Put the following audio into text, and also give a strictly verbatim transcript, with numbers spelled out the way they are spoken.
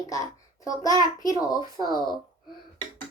젓가락 필요 없어.